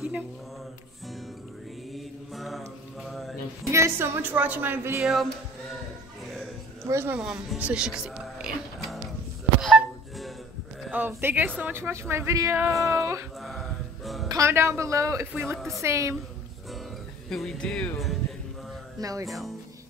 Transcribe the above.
You know. Thank you guys so much for watching my video. Where's my mom? So she can see me. Oh, thank you guys so much for watching my video. Comment down below if we look the same. We do. No, we don't.